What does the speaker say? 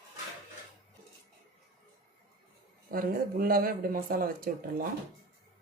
பாருங்கள், இது ஃபுல்லாகவே இப்படி மசாலா வச்சு விட்டுறலாம்.